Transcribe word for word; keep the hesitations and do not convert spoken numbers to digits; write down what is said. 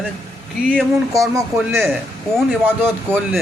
কি এমন কর্ম করলে, কোন ইবাদত করলে।